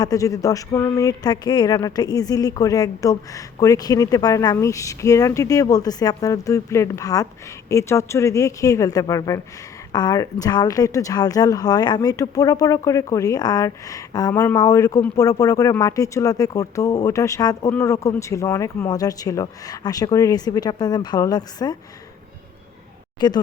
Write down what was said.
হাতে যদি 10-15 মিনিট থাকে, এই রান্নাটা ইজিলি করে একদম করে খেয়ে নিতে পারেন। আমি গ্যারান্টি দিয়ে বলতেছি, আপনারা 2 প্লেট ভাত এই চচ্চড়ি দিয়ে খেয়ে ফেলতে পারবেন। আর ঝালটা একটু ঝাল ঝাল হয়, আমি একটু পোড়া পোড়া করে করি। আর আমার মাও এরকম পোড়া পোড়া করে মাটির চুলাতে করতো, ওটার স্বাদ অন্যরকম ছিল, অনেক মজার ছিল। আশা করি রেসিপিটা আপনাদের ভালো লাগছে।